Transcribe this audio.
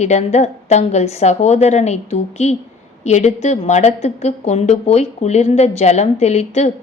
கிடந்த தங்கள் சகோதரனை தூக்கி எடுத்து மடத்துக்குக் கொண்டு போய் குளிர்ந்த ஜலம் தெளித்து.